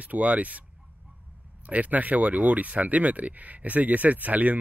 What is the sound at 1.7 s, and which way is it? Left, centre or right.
Speech, right.